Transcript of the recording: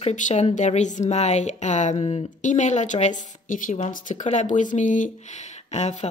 Description, there is my email address if you want to collab with me for